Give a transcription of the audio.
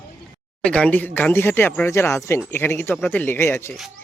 গান্ধীঘাটে আপনারা যারা আসবেন, এখানে কিন্তু আপনাদের লেখাই আছে।